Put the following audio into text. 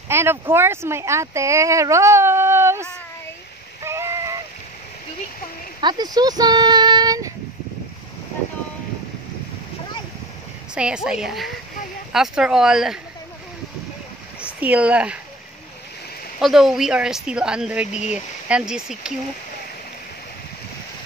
And of course, my Ate Rose. Hi. Ate Susan. Hello. Saya-saya. After all, still, although we are still under the MGCQ.